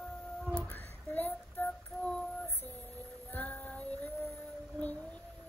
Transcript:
Let the poor say, I am.